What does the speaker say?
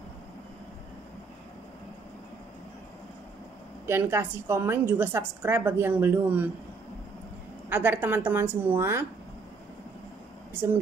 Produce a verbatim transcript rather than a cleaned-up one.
Dan kasih komen juga subscribe bagi yang belum, agar teman-teman semua bisa.